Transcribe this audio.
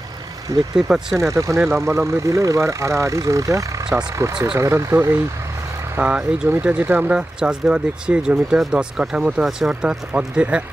দেখতেই পাচ্ছেন এতক্ষণে লম্বা লম্বি দিল, এবার আড়াআড়ি জমিটা চাষ করছে। সাধারণত এই জমিটা যেটা আমরা চাষ দেওয়া দেখছি, এই জমিটা 10 কাঠা মতো আছে, অর্থাৎ অর্ধেক।